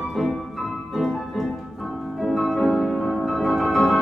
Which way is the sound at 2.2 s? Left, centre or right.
Centre.